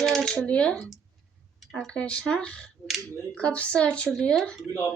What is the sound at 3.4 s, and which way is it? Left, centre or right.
Speech, centre.